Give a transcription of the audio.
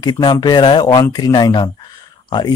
कितना एम्पेयर आया, 1391। और।